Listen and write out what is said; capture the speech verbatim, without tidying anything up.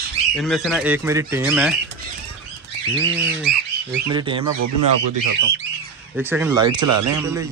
इनमें से ना एक मेरी टेम है, ये एक मेरी टेम है, वो भी मैं आपको दिखाता हूँ। एक सेकंड लाइट चला लें हम।